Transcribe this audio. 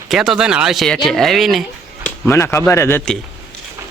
કેતો તો ને આવશે હેઠી આવીને, મને ખબર જ હતી.